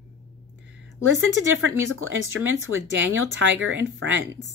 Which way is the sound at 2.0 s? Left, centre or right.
Right.